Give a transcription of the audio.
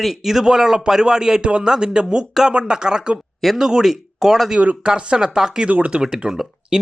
ഇതുപോലെയുള്ള പരിപാടിയായിട്ട് വന്നാൽ നിന്റെ മൂക്കാമണ്ട കറക്കും എന്നുകൂടി കോടതി ഒരു കർശന താക്കീത് കൊടുത്ത് വിട്ടിട്ടുണ്ട്.